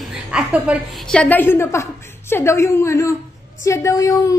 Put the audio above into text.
Ayaw pa rin. Siya daw yung ano, siya daw yung